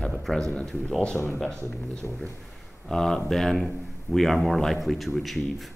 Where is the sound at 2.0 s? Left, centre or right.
Centre.